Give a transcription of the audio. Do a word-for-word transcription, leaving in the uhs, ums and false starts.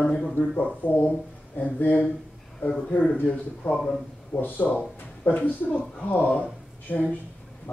Environmental group got formed, and then over a period of years the problem was solved. But this little card changed.